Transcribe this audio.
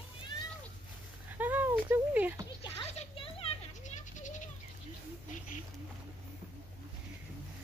Chúng kìa.